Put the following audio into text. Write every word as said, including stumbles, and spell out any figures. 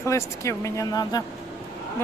Листків мені треба.